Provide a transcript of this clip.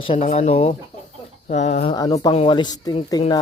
Siya ng ano, ano pang walis tingting na.